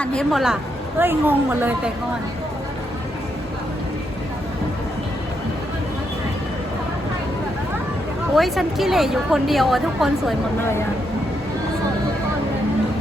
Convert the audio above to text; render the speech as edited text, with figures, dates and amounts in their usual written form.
เห็นหมดล่ะ เอ้ย งงหมดเลยแตงอ่อน โอ้ยฉันขี้เหร่อยู่คนเดียวอ่ะ ทุกคนสวยหมดเลยอ่ะ สวยทุกคนเลย.